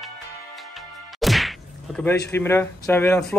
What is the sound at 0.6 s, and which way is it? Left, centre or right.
Whack, centre.